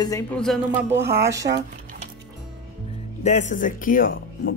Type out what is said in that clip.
Exemplo, usando uma borracha dessas aqui, ó, uma